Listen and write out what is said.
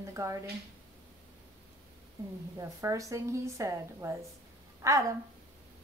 In the garden. And the first thing he said was, Adam.